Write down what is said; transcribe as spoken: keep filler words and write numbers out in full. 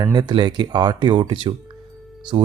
അരണ്യത്തിലേക്ക് ആട്ടിയോട്ടിച്ചു.